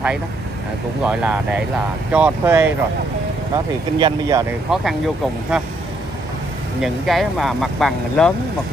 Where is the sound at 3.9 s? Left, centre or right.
Centre.